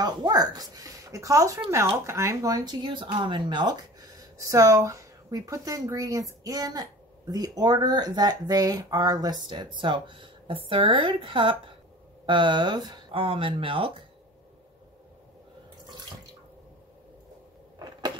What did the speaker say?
It works. It calls for milk. I'm going to use almond milk. So we put the ingredients in the order that they are listed. So a third cup of almond milk.